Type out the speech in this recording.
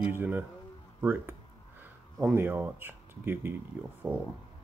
Using a brick on the arch to give you your form.